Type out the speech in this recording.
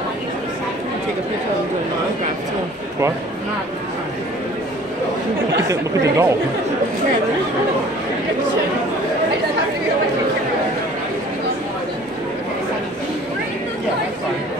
Take a picture of the autograph too. What? Look at the doll. Yeah, I just have to go. Yeah, that's fine.